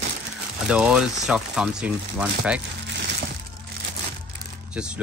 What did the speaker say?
The all stuff comes in one pack. Just